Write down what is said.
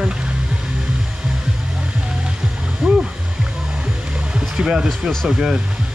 Woo. It's too bad this feels so good.